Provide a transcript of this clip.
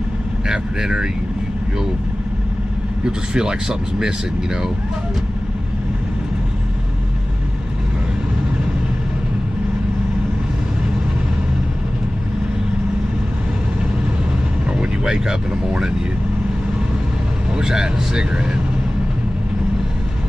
After dinner, you'll just feel like something's missing, you know. Or when you wake up in the morning, I wish I had a cigarette.